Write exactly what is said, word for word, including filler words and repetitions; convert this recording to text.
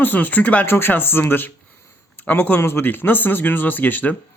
Musunuz? Çünkü ben çok şanssızımdır. Ama konumuz bu değil. Nasılsınız? Gününüz nasıl geçti?